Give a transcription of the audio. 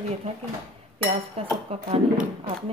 ये था कि प्याज का सबका पानी आपने।